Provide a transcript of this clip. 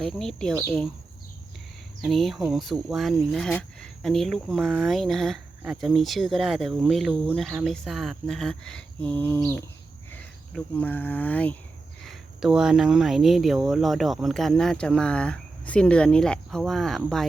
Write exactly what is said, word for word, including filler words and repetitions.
เล็กนิดเดียวเอง อันนี้หงสุวรรณนะคะ อันนี้ลูกไม้นะคะ อาจจะมีชื่อก็ได้แต่ผมไม่รู้นะคะ ไม่ทราบนะคะ นี่ ลูกไม้ ตัวนางไหมนี่เดี๋ยวรอดอกเหมือนกันน่าจะมาสิ้นเดือนนี้แหละ เพราะว่าใบ